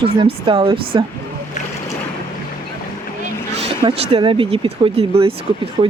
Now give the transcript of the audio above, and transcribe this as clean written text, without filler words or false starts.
Що з ним сталося? Бачите, лебеді підходять близько, підходять.